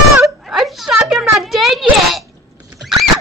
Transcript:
I'm shocked I'm not dead yet!